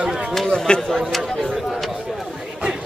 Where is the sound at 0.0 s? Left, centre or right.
Right.